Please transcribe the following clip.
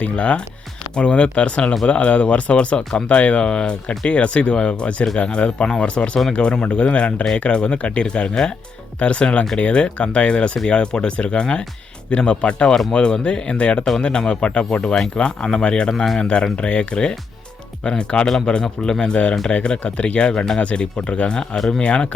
பார்த்தீங்களா, உங்களுக்கு வந்து தரிசு நிலம் பார்த்தா, அதாவது வருஷம் வருஷம் கந்தாயம் கட்டி ரசீது வச்சுருக்காங்க. அதாவது பணம் வருஷம் வருஷம் வந்து கவர்மெண்ட்டுக்கு வந்து இந்த 2.5 ஏக்கராவுக்கு வந்து கட்டியிருக்காருங்க. தரிசு நிலம் கிடையாது, கந்தாயத ரசீது போட்டு வச்சுருக்காங்க. இது நம்ம பட்டா வரும்போது வந்து இந்த இடத்த வந்து நம்ம பட்டா போட்டு வாங்கிக்கலாம். அந்த மாதிரி இடம் தாங்க இந்த 2.5 ஏக்கரு. பாருங்கள், காடெல்லாம் பாருங்கள், ஃபுல்லுமே இந்த 2.5 ஏக்கரை கத்திரிக்காய் வெண்டங்காய் செடி போட்டிருக்காங்க. அருமையான.